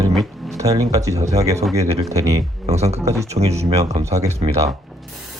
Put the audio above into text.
및 스타일링까지 자세하게 소개해드릴 테니 영상 끝까지 시청해주시면 감사하겠습니다.